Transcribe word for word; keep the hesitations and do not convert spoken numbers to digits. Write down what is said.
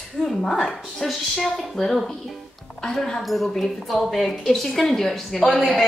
Too much. So just share like little beef. I don't have little beef, it's all big. If she's gonna do it, she's gonna Only do it.